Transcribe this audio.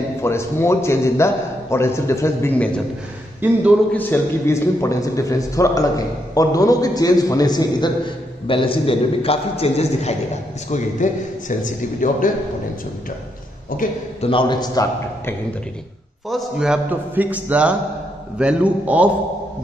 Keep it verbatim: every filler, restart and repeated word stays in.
For a small change in the potential difference being measured. इन दोनों के cell के बीच में पोटेंशियल डिफरेंस थोड़ा अलग है और दोनों के चेंज होने से इधर बैलेंसिंग वैल्यू में काफी चेंजेस दिखाई देगा। इसको कहते हैं sensitivity of the potentiometer. Okay, तो now let's start taking the reading. First you have to fix the value of.